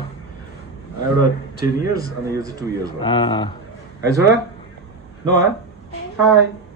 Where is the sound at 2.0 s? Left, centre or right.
Centre.